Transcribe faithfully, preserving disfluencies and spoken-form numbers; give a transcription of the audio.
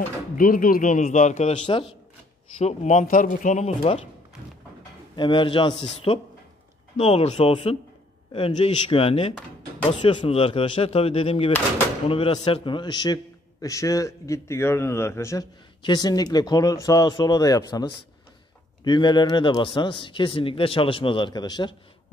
Durdurduğunuzda arkadaşlar şu mantar butonumuz var. Emergency stop. Ne olursa olsun önce iş güvenliği basıyorsunuz arkadaşlar. Tabi dediğim gibi bunu biraz sert bunu. Işık ışığı gitti gördünüz arkadaşlar. Kesinlikle konu sağa sola da yapsanız, düğmelerine de bassanız kesinlikle çalışmaz arkadaşlar.